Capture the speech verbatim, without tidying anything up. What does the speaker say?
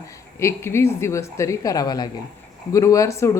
एकवीस दिवस तरी करावा लागेल. गुरुवार सोडून.